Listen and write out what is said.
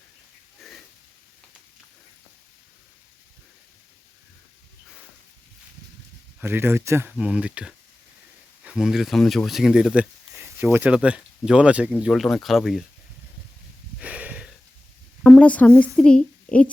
আর এটা হচ্ছে মন্দিরটা। মন্দিরের সামনে চৌবাচ্চা, কিন্তু এটাতে চৌবাচ্চাটাতে জল আছে, কিন্তু জলটা অনেক খারাপ হয়ে গেছে। আমরা স্বামী স্ত্রী এই।